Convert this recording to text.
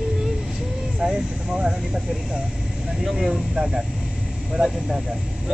Sayang, gusto mo, ano, lipat ka rito. Nandito yung dagat. Wala dyan dagat.